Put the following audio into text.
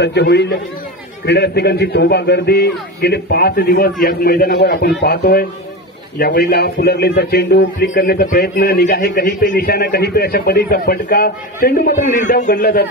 सज्ज होईल. क्रीडा रसिकांची तोबा गर्दी गेले 5 दिवस याच मैदानावर आपण पाहतोय. यावेळेला फुलरलेचा चेंडू फ्लिक करण्याचा प्रयत्न, निगाहे कहीं पे निशाना कहीं पे अशा पद्धतीचा फटका, चेंडू मात्र निर्धाव गणला जातो.